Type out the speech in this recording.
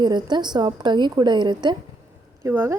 ಇರುತ್ತೆ, ಸಾಫ್ಟಾಗಿ ಕೂಡ ಇರುತ್ತೆ. ಇವಾಗ.